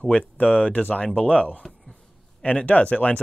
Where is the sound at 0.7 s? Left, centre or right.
Left.